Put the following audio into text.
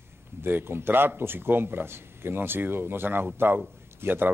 De contratos y compras que no se han ajustado y a través